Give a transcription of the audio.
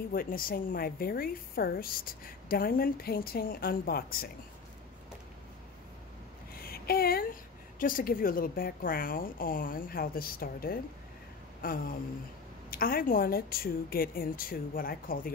Witnessing my very first diamond painting unboxing. And just to give you a little background on how this started, I wanted to get into what I call the